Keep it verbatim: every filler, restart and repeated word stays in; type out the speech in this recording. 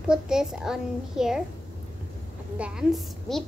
Put this on here and then sweep.